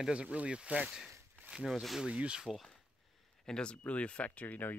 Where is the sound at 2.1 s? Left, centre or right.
Right.